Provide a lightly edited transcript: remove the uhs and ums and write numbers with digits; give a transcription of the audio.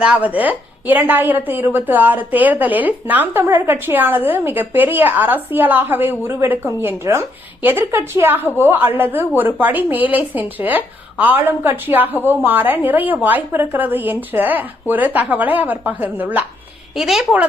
அதாவது 2026 தேர்தலில் நாம் தமிழர் கட்சியானது மிகப்பெரிய அரசியலாகவே உருவெடுக்கும் என்றும், எதிர்க்கட்சியாகவோ அல்லது ஒரு படி மேலே சென்று ஆளும் கட்சியாகவோ மாற நிறைய வாய்ப்பிருக்கிறது என்ற ஒரு தகவலை அவர் பகிர்ந்துள்ளார். இதே போல.